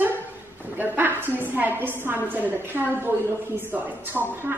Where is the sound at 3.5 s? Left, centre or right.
Right.